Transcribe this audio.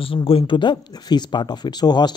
going to the fees part of it. So hostel.